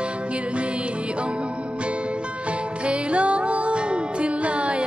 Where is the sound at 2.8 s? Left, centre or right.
Right.